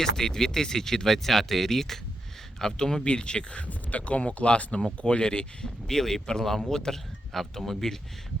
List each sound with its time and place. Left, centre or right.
0.0 s speech: left
3.0 s speech: left
3.7 s speech: left
5.0 s speech: left
5.9 s speech: centre